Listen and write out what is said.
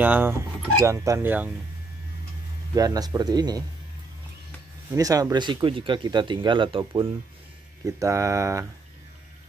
Pejantan yang ganas seperti ini sangat beresiko jika kita tinggal ataupun kita.